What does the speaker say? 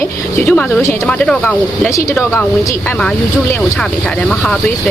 YouTube မှာဆိုလို့ရှိရင်ကျွန်မ TikTok ကောင်လက်ရှိ TikTok ကောင်ဝင်ကြည့်အဲ့မှာ YouTube link ကိုချပေးထားတယ်မဟာသွေးဆို။